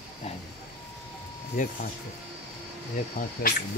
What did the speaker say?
एक हाथ से।